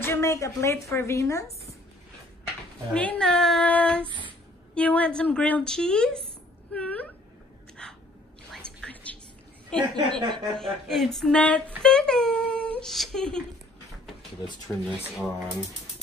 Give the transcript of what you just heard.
Did you make a plate for Venus? Venus, you want some grilled cheese? Hmm? You want some grilled cheese? It's not finished. So let's turn this on.